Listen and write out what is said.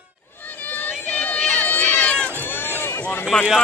Come on, Amelia.